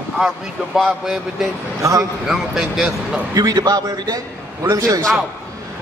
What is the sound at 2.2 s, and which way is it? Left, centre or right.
Speech, centre.